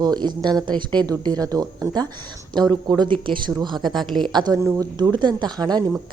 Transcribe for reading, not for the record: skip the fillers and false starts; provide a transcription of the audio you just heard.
ನನ್ನ ಹತ್ರ ಇಷ್ಟೇ ದುಡ್ಡಿರೋದು ಅಂತ ಅವರು ಕೊಡೋದಕ್ಕೆ ಶುರು ಆಗೋದಾಗಲಿ, ಅಥವಾ ನೀವು ದುಡ್ದಂಥ ಹಣ ನಿಮಗೆ.